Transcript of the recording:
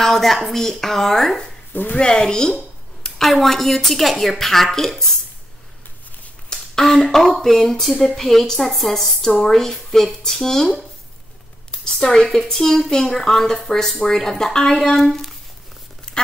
Now that we are ready, I want you to get your packets and open to the page that says Story 15. Story 15, finger on the first word of the item.